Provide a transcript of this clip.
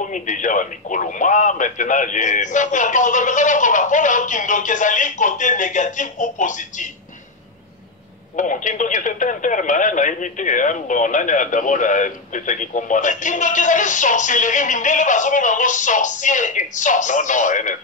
Tokomi déjà bamikolo. Moi maintenant j'ai Pardon, mekana koma mpona yo, kindoki ezali côté négatif ou positif? Bon, kindoki, c'est un terme, hein, nayebi te, hein. Bon, nani d'abord apesaki kombo wana? Kindoki ezali sorcellerie, mindele bazobenga yango sorcier. Non, un.